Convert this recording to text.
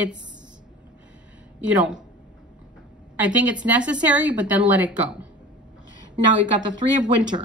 It's, you know, I think it's necessary, but then let it go. Now you've got the Three of Winter.